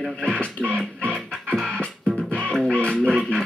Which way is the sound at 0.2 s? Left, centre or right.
Left.